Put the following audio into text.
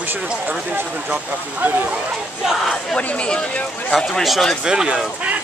Everything should have been dropped after the video. What do you mean? After we show the video.